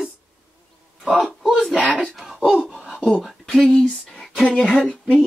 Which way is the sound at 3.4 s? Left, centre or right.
Centre.